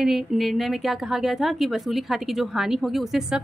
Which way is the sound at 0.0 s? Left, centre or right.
Centre.